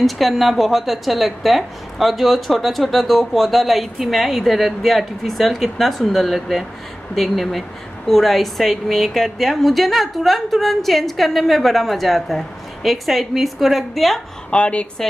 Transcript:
Change करना बहुत अच्छा लगता है। और जो छोटा छोटा दो पौधा लाई थी मैं इधर रख दिया आर्टिफिशियल, कितना सुंदर लग रहा है देखने में। पूरा इस साइड में ये कर दिया। मुझे ना तुरंत तुरंत चेंज करने में बड़ा मज़ा आता है। एक साइड में इसको रख दिया और एक साइड।